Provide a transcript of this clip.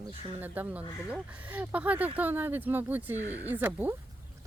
Тому що мене давно не було. Багато хто навіть, мабуть, і забув.